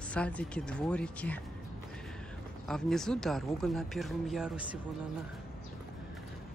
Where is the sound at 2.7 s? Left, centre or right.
Centre.